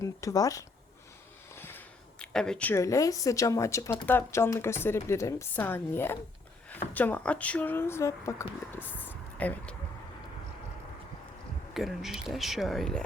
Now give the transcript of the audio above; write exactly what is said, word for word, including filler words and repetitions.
Görüntü var. Evet, şöyle size camı açıp hatta canlı gösterebilirim. Bir saniye. Camı açıyoruz ve bakabiliriz. Evet. Görünüşü de şöyle.